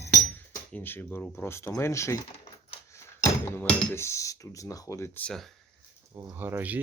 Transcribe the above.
Інший беру просто менший. Він у мене десь тут знаходиться в гаражі.